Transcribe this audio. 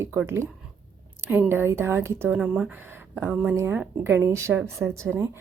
ಕೊಡಲಿ. ಆ್ಯಂಡ್ ಇದಾಗಿತ್ತು ನಮ್ಮ ಮನೆಯ ಗಣೇಶ ವಿಸರ್ಜನೆ.